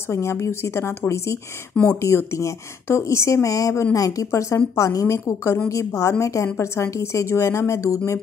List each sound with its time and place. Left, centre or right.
0.1 s speech: left